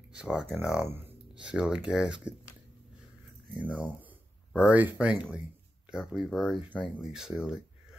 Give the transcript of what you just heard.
So I can seal the gasket, you know, very faintly, definitely very faintly seal it.